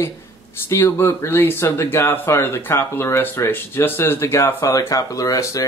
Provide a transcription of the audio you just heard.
Steelbook release of The Godfather, the Coppola Restoration. Just as The Godfather Coppola Restoration.